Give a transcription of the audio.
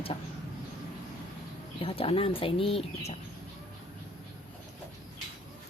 เจ้า เดี๋ยวเฮาจะเอาน้ำใส่นี่นะเจ้า